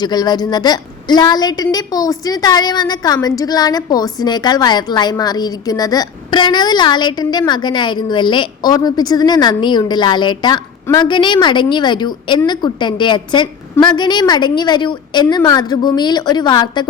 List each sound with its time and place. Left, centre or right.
0.0 s a woman's voice: centre